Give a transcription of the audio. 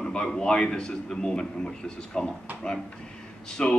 About why this is the moment in which this has come up, right? So